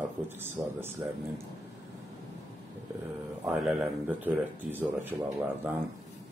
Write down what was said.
Narkotik istifadəçilərinin ailələrində törətdiyi zorakılıqlardan.